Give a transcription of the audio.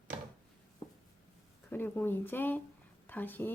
그리고 이제 다시